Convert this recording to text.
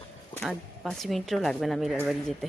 আর 5 মিনিটও লাগবে না মীরার বাড়ি যেতে।